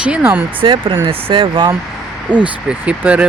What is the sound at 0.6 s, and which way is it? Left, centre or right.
Speech, right.